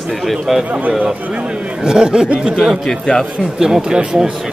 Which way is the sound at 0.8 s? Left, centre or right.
Right.